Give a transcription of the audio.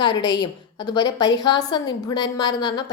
രുടെയും അതുപോലെ പരിഹാസ നിപുണന്മാരെന്ന് പറഞ്ഞാൽ.